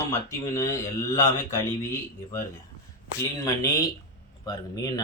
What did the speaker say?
மத்தி மீன் எல்லாமே கழுவி இங்கே பாருங்கள், க்ளீன் பண்ணி பாருங்கள் மீன்.